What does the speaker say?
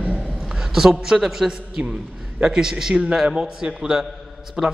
To są przede wszystkim jakieś silne emocje, które sprawiają,